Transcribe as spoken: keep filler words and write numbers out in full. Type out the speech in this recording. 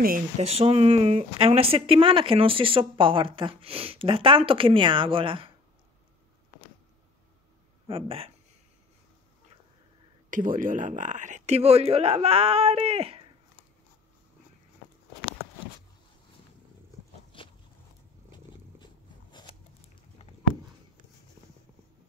Son... È una settimana che non si sopporta, da tanto che miagola. Vabbè, ti voglio lavare, ti voglio lavare.